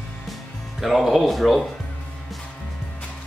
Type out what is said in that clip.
Got all the holes drilled.